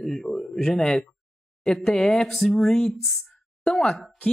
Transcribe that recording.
Genérico. ETFs e REITs. Então aqui